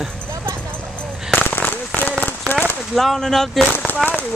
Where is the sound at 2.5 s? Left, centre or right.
Left.